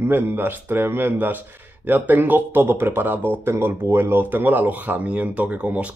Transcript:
Tremendas, tremendas. Ya tengo todo preparado, tengo el vuelo, tengo el alojamiento, que como os